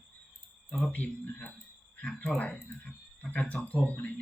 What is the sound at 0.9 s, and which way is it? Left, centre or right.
Speech, left.